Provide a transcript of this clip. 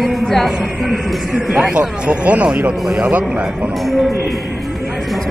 ここの色とかやばくない？この。